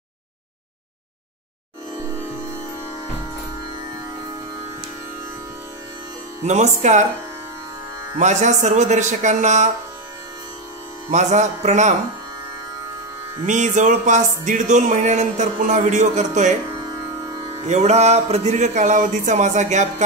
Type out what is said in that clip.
नमस्कार, माझ्या सर्व दर्शकांना माझा प्रणाम. मी जवळपास 1.5-2 महिन्यानंतर पुन्हा व्हिडिओ करतोय. एवढा प्रदीर्घ कालावधीचा माझा गॅप का?